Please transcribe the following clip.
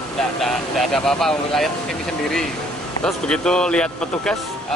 Nggak ada apa-apa, wilayah sini sendiri. Terus begitu lihat petugas?